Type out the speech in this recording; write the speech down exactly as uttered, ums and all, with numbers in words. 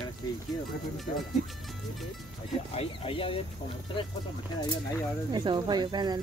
Allá, ahí, allá había como tres, cuatro mujeres ahí, ahí ahora. Eso fue yo en el.